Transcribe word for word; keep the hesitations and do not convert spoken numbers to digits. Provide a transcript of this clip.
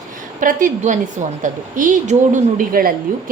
ಪ್ರತಿಧ್ವನಿಸುವಂಥದ್ದು. ಈ ಜೋಡು ನುಡಿಗಳಲ್ಲಿಯೂ.